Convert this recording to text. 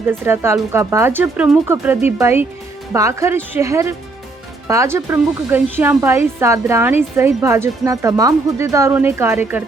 બગસરા તાલુકા ભાજપ પ્રમુખ પ્રદીપભાઈ બાખર, શહેર ભાજપ પ્રમુખ ઘનશ્યામભાઈ સાદરાણી સહિત ભાજપના તમામ હોદ્દેદારો અને કાર્યકર્તાઓ.